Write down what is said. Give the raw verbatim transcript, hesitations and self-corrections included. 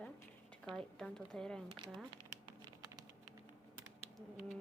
Czekaj, dam tutaj rękę.